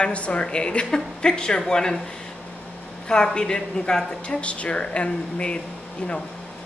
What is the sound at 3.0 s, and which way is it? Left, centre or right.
Speech, centre.